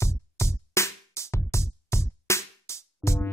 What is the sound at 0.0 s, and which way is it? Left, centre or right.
Music, left.